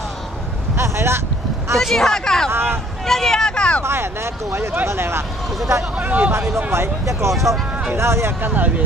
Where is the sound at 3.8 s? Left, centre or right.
Right.